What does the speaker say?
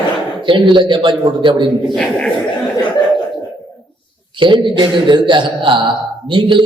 கேள்வியில கேட்பாங்க போட்டுருக்க அப்படின்னு. கேள்வி கேட்கறது எதுக்காகன்னா நீங்களும்.